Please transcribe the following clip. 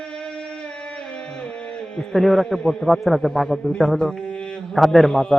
স্থানীয়রা কেউ বলতে পারছে না যে মাজার দুইটা হলো কাদের মাজার।